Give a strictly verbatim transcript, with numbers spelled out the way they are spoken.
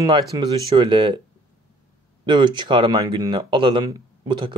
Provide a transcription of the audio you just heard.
Knight'ımızı şöyle dövüşçü kahraman gününe alalım. Bu takım.